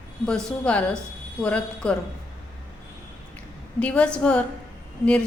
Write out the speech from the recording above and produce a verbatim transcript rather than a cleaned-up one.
वसुबारस व्रतकर्म. दिवसभर. निर्.